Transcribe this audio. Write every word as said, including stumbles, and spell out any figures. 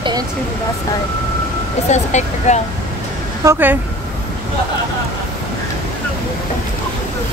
Into that side. It says Hiker Girl. Okay.